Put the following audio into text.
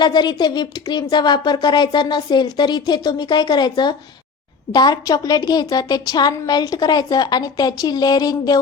जर इथे व्हिप्ड क्रीमचा वापर करायचा नसेल तर इथे तुम्ही काय करायचं, डार्क चॉकलेट घ्यायचं, ते छान मेल्ट करायचं आणि त्याची लेअरिंग देऊन.